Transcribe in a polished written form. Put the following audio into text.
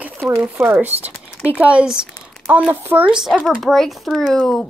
Breakthrough first, because on the first ever breakthrough